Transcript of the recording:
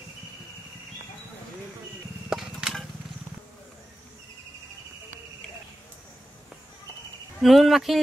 নুন মাখিয়ে।